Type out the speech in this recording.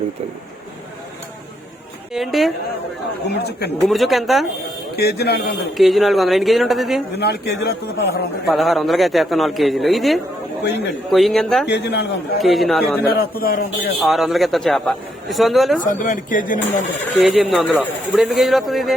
జరుగుతుంది. ఏంటి? గుమ్మడి చుక్క. గుమ్మడి చుక్క ఎంత? కేజీ 400. కేజీ 400. ఎన్ని కేజీలు ఉంటుంది ఇది? ఇది 4 కేజీలు వస్తుంది, 1600. 1600కి అయితే వేస్తాం 4 కేజీలు. ఇది? కొయ్యింగండి. కొయ్యింగ్ ఎంత? కేజీ 400. కేజీ 400. వస్తుంది 600. 600కి ఎత్తా చేప. ఈ సొందువలు? సందుమండి, కేజీ 800. కేజీ 800. ఇప్పుడు ఎన్ని కేజీలు వస్తుంది ఇది?